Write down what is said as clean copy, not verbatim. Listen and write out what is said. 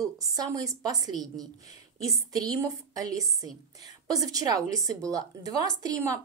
Самый последний из стримов Лисы. Позавчера у Лисы было два стрима.